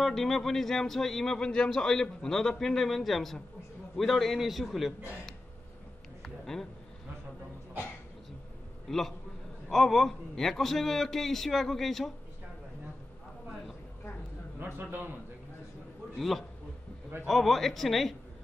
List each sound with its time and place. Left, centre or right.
0.0 s a man's voice: centre
6.2 s a sound: centre
8.8 s a man's voice: centre
14.6 s a man's voice: right
16.2 s a man's voice: centre